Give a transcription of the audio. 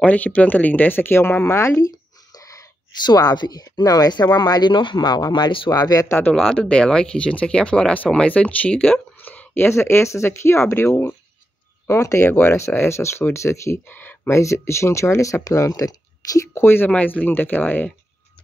Olha que planta linda. Essa aqui é uma Mali suave. Não, essa é uma Mali normal. A Mali suave tá do lado dela. Olha aqui, gente. Essa aqui é a floração mais antiga. E essas aqui, ó, abriu ontem agora essas flores aqui. Mas, gente, olha essa planta. Que coisa mais linda que ela é.